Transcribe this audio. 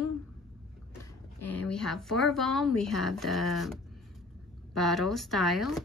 And we have 4 of them. We have the bottle style.